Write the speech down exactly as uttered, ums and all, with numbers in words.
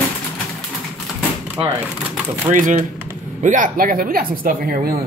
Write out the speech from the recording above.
All right, so freezer. We got, like I said, we got some stuff in here we don't